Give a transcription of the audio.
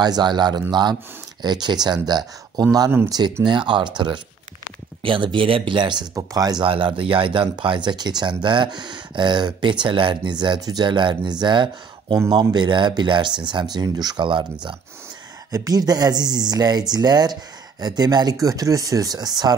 Payız aylarından keçəndə onların immunitetini artırır. Yəni verə bilərsiniz bu payız aylarda, yaydan payıza keçəndə beçələrinizə, cücələrinizə ondan verə bilərsiniz, həmçinin hündüşkalarınıza. Bir də əziz izləyicilər, deməli götürürsüz sarı.